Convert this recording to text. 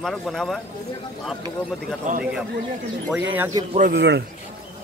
स्मारक बना हुआ है, आप लोगों को मैं दिखाता हूँ, देखिए आप। और ये यहाँ के पूरा विवरण।